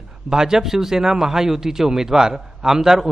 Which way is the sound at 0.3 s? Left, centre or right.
Centre.